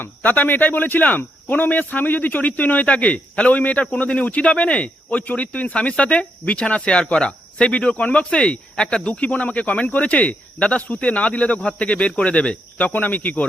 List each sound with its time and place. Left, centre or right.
0.2 s speech: left